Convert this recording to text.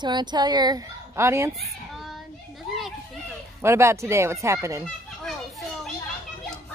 Do you want to tell your audience? Nothing I can think of. What about today? What's happening? Oh, so.